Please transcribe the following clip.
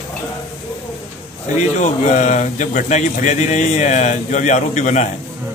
Sir, ये जो जब घटना की फरियादी नहीं, जो अभी आरोपी बना है।